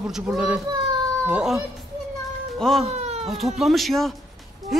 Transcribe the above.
Abur cuburları. Aa, aa, toplamış ya.